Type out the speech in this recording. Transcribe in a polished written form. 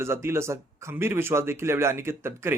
जातील, असा खंबीर विश्वास देखील यावेळी अनिकेत तटकरे.